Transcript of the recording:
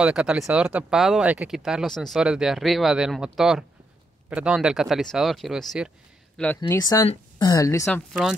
De catalizador tapado hay que quitar los sensores de arriba del motor, perdón, del catalizador quiero decir. El Nissan Frontier.